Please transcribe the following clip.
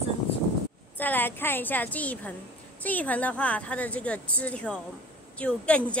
生出。再来看一下这一盆，这一盆的话，它的这个枝条就更加。